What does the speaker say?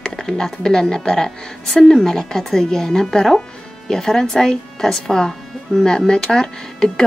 ለቀቀላት ብለን ነበረ ስንመለከት የነበረው። የፈረንሳይ ተስፋ መጫር።